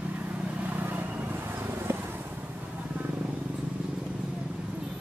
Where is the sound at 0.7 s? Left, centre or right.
Right.